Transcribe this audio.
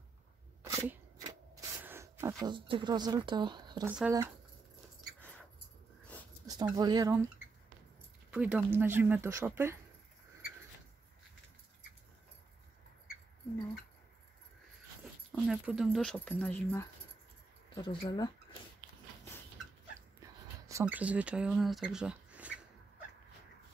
Okay. A to z tych rozel to rozele z tą wolierą pójdą na zimę do szopy. No. One pójdą do szopy na zimę. Te rozele. Są przyzwyczajone, także.